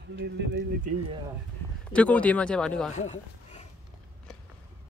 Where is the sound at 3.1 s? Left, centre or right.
Centre.